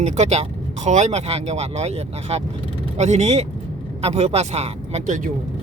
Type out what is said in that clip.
ก็จะค้อยมาทางจังหวัดร้อยเอ็ดนะครับแล้วทีนี้ อำเภอปราสาทมันจะอยู่